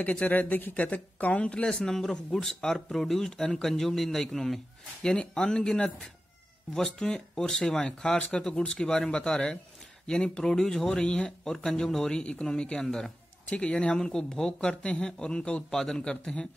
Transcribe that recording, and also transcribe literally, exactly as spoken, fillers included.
क्या चल रहा है? देखिए, कहते हैं countless number of goods are produced and consumed in the economy, यानी अनगिनत वस्तुएं और सेवाएं, खासकर तो गुड्स के बारे में बता रहा है, यानी प्रोड्यूस हो रही हैं और कंज्यूम्ड हो रही है इकोनॉमी के अंदर, ठीक है, यानी हम उनको भोग करते हैं और उनका उत्पादन करते हैं।